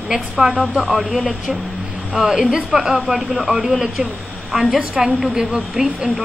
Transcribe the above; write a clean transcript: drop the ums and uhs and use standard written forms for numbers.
Next part of the audio lecture. In this particular audio lecture, I'm just trying to give a brief introduction.